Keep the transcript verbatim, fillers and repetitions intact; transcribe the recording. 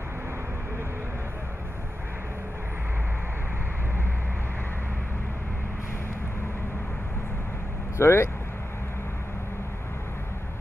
Sorry?